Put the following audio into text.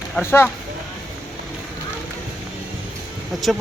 హర్ష. చెప్పు.